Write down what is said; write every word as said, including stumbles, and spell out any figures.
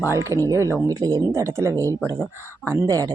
பால்கனிலையோ இல்லை உங்கள் வீட்டில் எந்த இடத்துல வெயில் படுதோ அந்த இடத்துல.